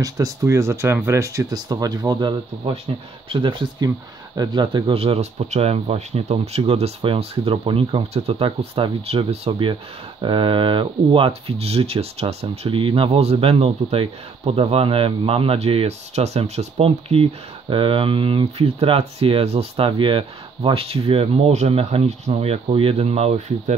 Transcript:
Testuję, zacząłem wreszcie testować wodę, ale to właśnie przede wszystkim dlatego, że rozpocząłem właśnie tą przygodę swoją z hydroponiką. Chcę to tak ustawić, żeby sobie ułatwić życie z czasem, czyli nawozy będą tutaj podawane, mam nadzieję, z czasem przez pompki. Filtrację zostawię właściwie może mechaniczną jako jeden mały filtr.